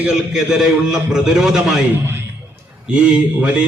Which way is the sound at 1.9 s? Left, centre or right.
Right.